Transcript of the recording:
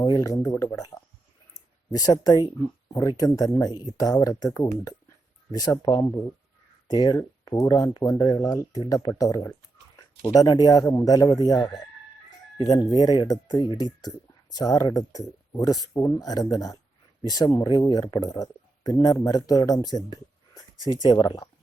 நோயிலிருந்து விடுபடலாம். விஷத்தை முறிக்கும் தன்மை இத்தாவரத்துக்கு உண்டு. விஷப்பாம்பு, தேள், பூரான் போன்றவைகளால் தீண்டப்பட்டவர்கள் உடனடியாக முதலுதவியாக இதன் வேரை எடுத்து இடித்து சாறெடுத்து ஒரு ஸ்பூன் அருந்தினால் விஷ முறிவு ஏற்படுகிறது. பின்னர் மருத்துவரிடம் சென்று சிகிச்சை பெறலாம்.